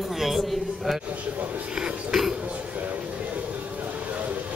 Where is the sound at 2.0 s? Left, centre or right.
Centre.